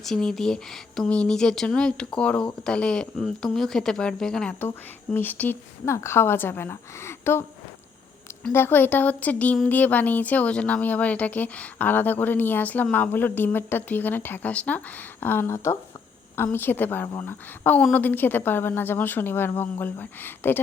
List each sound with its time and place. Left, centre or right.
0.0 s speech: centre
5.1 s speech: left
5.8 s a woman's voice: left
8.5 s a woman's voice: left